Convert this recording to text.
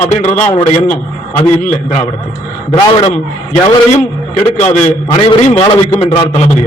அப்படின்றதான் அவனோட எண்ணம். அது இல்லை திராவிடத்தில். திராவிடம் எவரையும் கெடுக்காது, அனைவரையும் வாழ வைக்கும் என்றார் தளபதி.